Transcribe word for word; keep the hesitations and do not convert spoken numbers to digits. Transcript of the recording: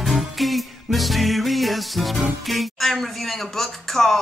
Spooky, mysterious and spooky. I'm reviewing a book called